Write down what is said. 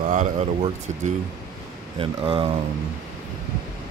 Lot of other work to do, and.